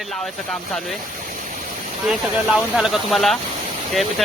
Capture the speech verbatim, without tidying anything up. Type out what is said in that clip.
लावायचं काम चालू आहे. ते सगळं लावून झालं का तुम्हाला ते.